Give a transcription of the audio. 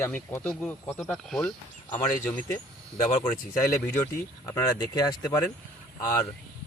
আমি কতটা খোল আমার এই জমিতে ব্যবহার করেছি। চাইলে ভিডিওটি আপনারা দেখে আসতে পারেন। আর